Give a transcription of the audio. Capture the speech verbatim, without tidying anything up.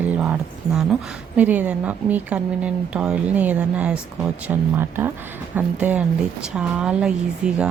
వాడుతున్నాను. మీరు ఏదైనా మీ కన్వీనియంట్ ఆయిల్ని ఏదైనా వేసుకోవచ్చు అనమాట. అంతే అండి, చాలా ఈజీగా.